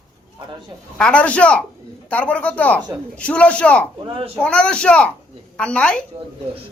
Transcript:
1800। তারপরে কত? 1600, 1500, আর নাই?